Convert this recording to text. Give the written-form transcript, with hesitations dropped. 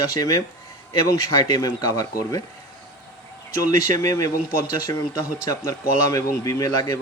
mm এবং 60 mm cover করবে। 40 mm এবং 50 mmটা হচ্ছে আপনার কলাম এবং বিমে লাগে।